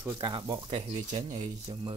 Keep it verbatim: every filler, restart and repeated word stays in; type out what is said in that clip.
ធ្វើការបកកេះវាចេញហើយយើងមើល។